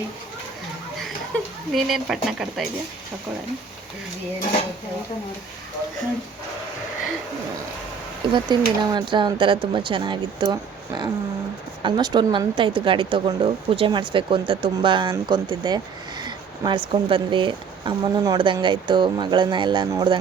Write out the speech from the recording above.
ನೀನೇನು ಪಟ್ನ ಕಟ್ತಾ ಇದೆಯಾ? ಹಾಕೊಳ್ಳೋಣ. ಇವತ್ತಿನ ದಿನ ಮಾತ್ರ ಒಂಥರ ತುಂಬ ಚೆನ್ನಾಗಿತ್ತು. ಆಲ್ಮೋಸ್ಟ್ ಒಂದು ಮಂತ್ ಆಯಿತು ಗಾಡಿ ತೊಗೊಂಡು. ಪೂಜೆ ಮಾಡಿಸ್ಬೇಕು ಅಂತ ತುಂಬ ಅಂದ್ಕೊತಿದ್ದೆ, ಮಾಡಿಸ್ಕೊಂಡು ಬಂದ್ವಿ. ಅಮ್ಮನೂ ನೋಡ್ದಂಗಾಯಿತು, ಮಗಳನ್ನ ಎಲ್ಲ ನೋಡ್ದಂಗೆ.